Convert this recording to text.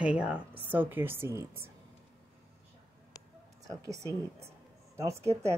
Hey y'all, soak your seeds. Soak your seeds. Don't skip that.